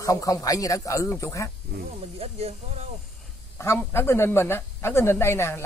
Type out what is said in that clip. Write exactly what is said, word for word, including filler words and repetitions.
Không không phải như đất ở chỗ khác. Ừ. Mình ít gì không có đâu. Không, đất Tây Ninh mình á, đất Tây Ninh đây nè.